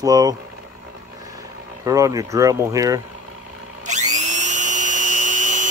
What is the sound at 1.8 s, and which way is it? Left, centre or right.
Speech, centre.